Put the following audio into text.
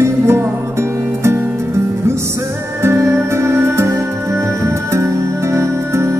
Moi.